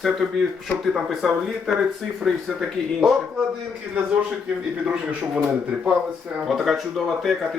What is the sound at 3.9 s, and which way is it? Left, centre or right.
Speech, right.